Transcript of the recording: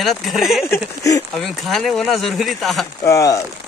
मेहनत कर रहे, अभी खाने होना जरूरी था।